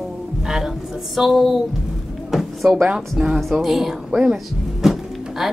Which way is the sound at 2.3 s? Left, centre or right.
Centre.